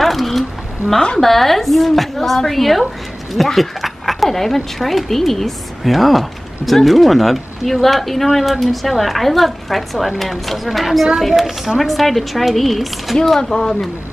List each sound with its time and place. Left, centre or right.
0.0 s a sound: centre
1.2 s speech: centre
13.4 s speech: centre